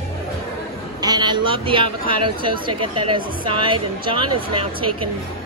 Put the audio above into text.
And I love the avocado toast. I get that as a side. And John is now taking